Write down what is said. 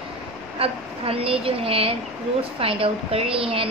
अब हमने जो है roots find out कर ली हैं।